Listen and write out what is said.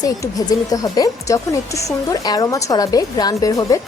একটু ভেজে নিতে হবে। যখন একটু সুন্দর অ্যারোমা ছড়াবে, ঘ্রাণ বের হবে,